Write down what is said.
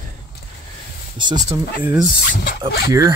The system is up here.